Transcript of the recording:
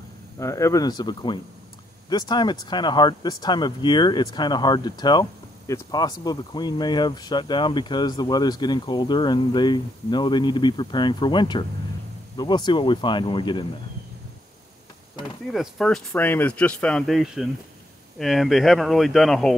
evidence of a queen. This time it's kind of hard, this time of year, it's kind of hard to tell. It's possible the queen may have shut down because the weather's getting colder and they know they need to be preparing for winter. But we'll see what we find when we get in there. So I see this first frame is just foundation, and they haven't really done a whole